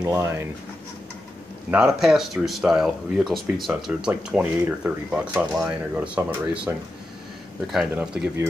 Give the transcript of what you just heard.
Line, not a pass-through style vehicle speed sensor. It's like 28 or 30 bucks online, or go to SummitRacing. They're kind enough to give you